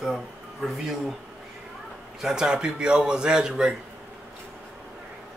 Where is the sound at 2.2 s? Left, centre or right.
Centre.